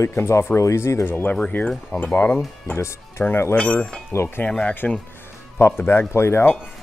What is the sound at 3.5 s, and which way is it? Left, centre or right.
Speech, left.